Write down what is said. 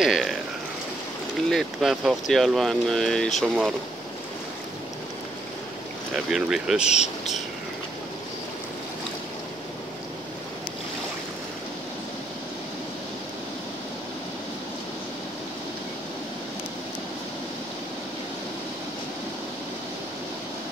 Litt mer fart i elva enn i sommer, da. Det begynner å bli høst.